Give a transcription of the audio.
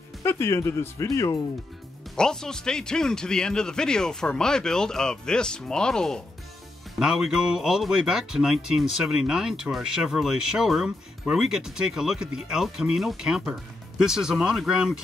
at the end of this video. Also, stay tuned to the end of the video for my build of this model. Now we go all the way back to 1979 to our Chevrolet showroom, where we get to take a look at the El Camino camper. This is a Monogram.